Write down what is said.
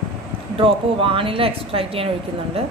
Drop vanilla extract ഞാൻ ഒഴിക്കുന്നുണ്ട്.